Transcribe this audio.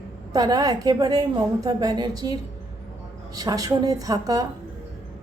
তারা একেবারে মমতা ব্যানার্জির শাসনে থাকা।